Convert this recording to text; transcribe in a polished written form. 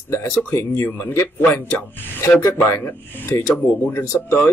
Đã xuất hiện nhiều mảnh ghép quan trọng. Theo các bạn thì trong mùa bull run sắp tới.